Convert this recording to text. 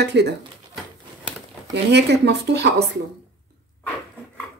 ده، يعني هي كانت مفتوحة أصلا.